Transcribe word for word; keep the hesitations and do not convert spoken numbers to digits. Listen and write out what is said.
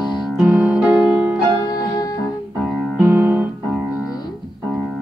(no speech)